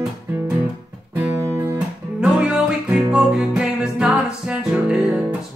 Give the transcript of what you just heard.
No, your weekly poker game is not essential, it must